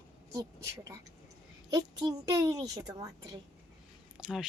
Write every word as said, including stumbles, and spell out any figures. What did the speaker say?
কিচ্ছু না। এই তিনটে জিনিসই তো মাত্র। আর।